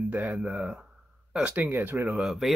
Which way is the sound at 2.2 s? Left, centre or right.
Centre.